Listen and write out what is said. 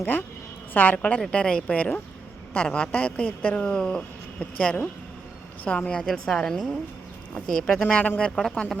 Sir కూడా retire అయిపోయారు. తర్వాత ఒక ఇద్దరు వచ్చారు, సోమయాజుల సార్ అని, జయప్రద మేడం గారు కూడా కొంతమంది.